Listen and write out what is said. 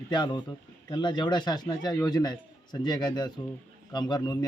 इथे आलो होतो. त्यांना जेवढ्या शासनाच्या योजना आहेत, संजय गांधी असो, कामगार नोंदणी.